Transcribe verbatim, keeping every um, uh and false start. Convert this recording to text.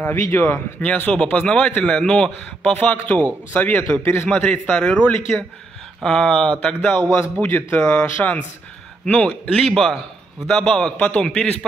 Видео не особо познавательное, но по факту советую пересмотреть старые ролики. Тогда у вас будет шанс, ну, либо вдобавок потом переспросить.